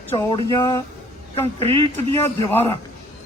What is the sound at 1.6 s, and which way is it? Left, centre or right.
Speech, centre.